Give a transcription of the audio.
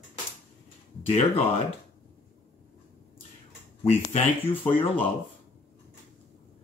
Dear God, we thank you for your love.